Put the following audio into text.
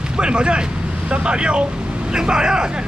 买200这，300了，200了。